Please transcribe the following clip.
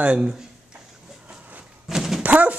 Perfect.